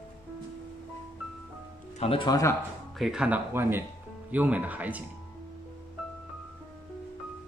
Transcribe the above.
躺在床上可以看到外面优美的海景。